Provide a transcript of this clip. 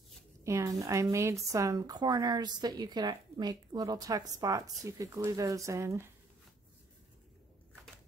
And I made some corners that you could make little tuck spots. You could glue those in.